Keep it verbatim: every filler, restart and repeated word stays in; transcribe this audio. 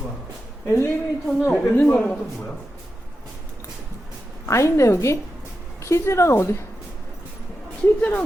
엘리베이터는 없는 건가? 또 뭐야? 아닌데 여기? Kids run 어디? Kids run.